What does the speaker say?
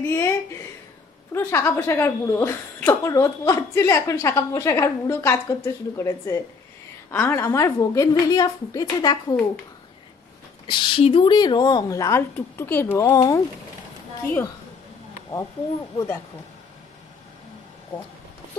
দিয়ে পুরো শাখা পোশাকার বুড়ো, তখন রোদ পোহাচ্ছিল, এখন শাখা পোশাকার বুড়ো কাজ করতে শুরু করেছে। আর আমার বোগেনভেলিয়া ফুটেছে দেখো, সিঁদুরে রং, লাল টুকটুকে রং, কি অপূর্ব দেখো কত।